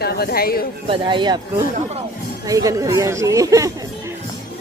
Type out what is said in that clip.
बधाई हो, बधाई आपको। भाई गनगरिया जी।